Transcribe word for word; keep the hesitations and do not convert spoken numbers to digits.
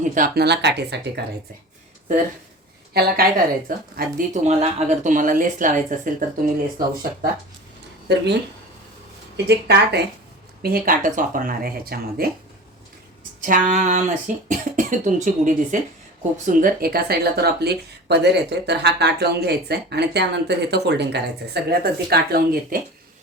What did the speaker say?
इथं आपल्याला काटेसाठी करायचं आहे. तर ह्याला काय करायचं, आधी तुम्हाला अगर तुम्हाला लेस लावायचं असेल तर तुम्ही लेस लावू शकता. तर मी हे जे काट आहे, मी हे काटच वापरणार आहे. ह्याच्यामध्ये छान अशी तुमची गुढी दिसेल, खूप सुंदर. एका साईडला तर आपली पदर येतोय, तर हा काट लावून घ्यायचा आहे आणि त्यानंतर इथं फोल्डिंग करायचं आहे. सगळ्यात आधी काट लावून घेते.